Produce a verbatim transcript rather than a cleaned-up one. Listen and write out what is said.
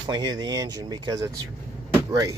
Definitely hear the engine because it's right